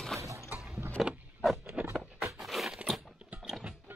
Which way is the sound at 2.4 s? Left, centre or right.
Centre.